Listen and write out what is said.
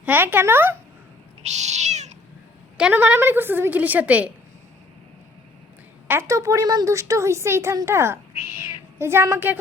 হ্যাঁ, কেন কেন মারামারি করছো তুমি কিলির সাথে? এত পরিমাণ দুষ্ট হইছে ইথানটা, এই যে আমাকে।